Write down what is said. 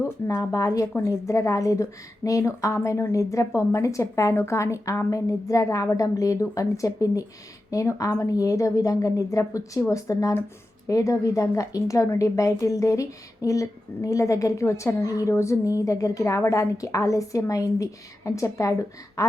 నా భార్యకు నిద్ర రాలేదు. నేను ఆమెను నిద్రపోమ్మని చెప్పాను. కానీ ఆమె నిద్ర రావడం లేదు అని చెప్పింది. నేను ఆమెను ఏదో విధంగా నిద్రపుచ్చి వస్తున్నాను. ఏదో విధంగా ఇంట్లో నుండి బయలుదేరి నీళ్ళ దగ్గరికి వచ్చాను. ఈరోజు నీ దగ్గరికి రావడానికి ఆలస్యమైంది అని చెప్పాడు.